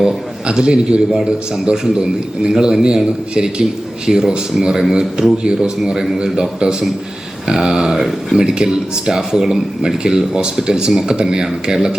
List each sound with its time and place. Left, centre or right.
0.4 s a man's voice: right; by 8.4 s centre
8.4 s speech: right